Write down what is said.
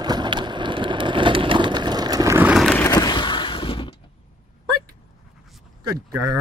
Break. Good girl.